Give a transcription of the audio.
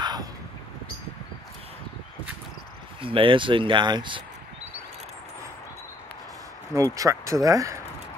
Amazing, guys. No tractor there.